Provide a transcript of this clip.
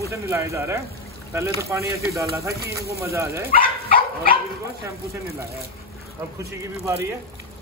से नहलाया जा रहा है। पहले तो पानी ऐसे ही डाला था कि इनको मजा आ जाए, और अब इनको शैम्पू से नहलाया है। अब खुशी की भी बारी है।